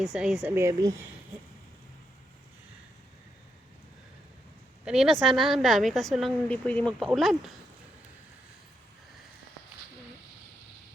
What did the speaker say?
Isa, isa, baby. Kanina sana ang dami, kaso lang hindi pwede magpaulan.